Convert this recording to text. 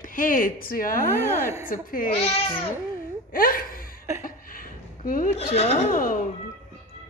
Pet, yeah, it's a pet. Good job.